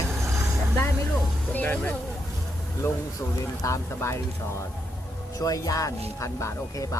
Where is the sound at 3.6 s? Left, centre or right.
Left.